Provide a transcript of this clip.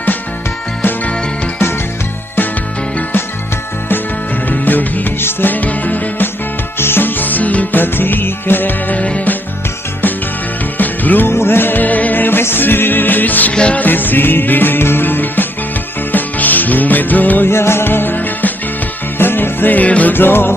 Ajo ishte shumë simpatike, brune me syçka të zi, shumë e doja edhe më do.